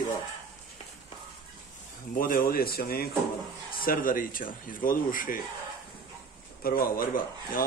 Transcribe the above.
Bode ovdje s Janinkom od Serdarića iz Goduše. Prva borba.